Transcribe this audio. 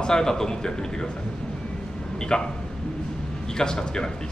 されたと思ってやってみてください。イカ。イカしかつけなくていい。